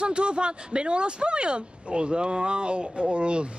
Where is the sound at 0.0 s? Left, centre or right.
Right.